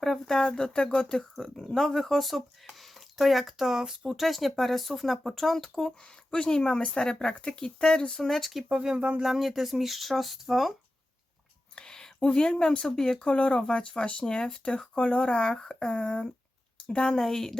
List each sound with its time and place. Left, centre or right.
0.0 s speech: centre
0.3 s speech: centre
6.0 s speech: left
8.2 s speech: centre
8.7 s speech: centre
9.0 s speech: right
9.2 s speech: centre
11.7 s a sound: centre
12.2 s speech: left
13.2 s a woman's voice: left
17.2 s a woman's voice: centre